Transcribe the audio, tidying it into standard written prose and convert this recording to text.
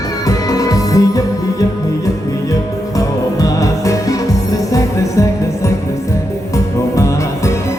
ขยับขยับขยับขยับเข้ามาสิกระแซะกระแซะกระแซะกระแซะเข้ามาสิ